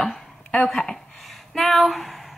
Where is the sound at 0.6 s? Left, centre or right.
Centre.